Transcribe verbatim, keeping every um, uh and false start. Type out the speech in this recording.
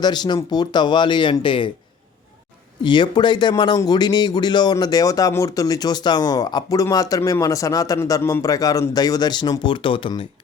దర్శనం పూర్తి అవ్వాలి అంటే ఎప్పుడైతే మనం గుడిని, గుడిలో ఉన్న దేవతామూర్తుల్ని చూస్తామో అప్పుడు మాత్రమే మన సనాతన ధర్మం ప్రకారం దైవ దర్శనం పూర్తవుతుంది.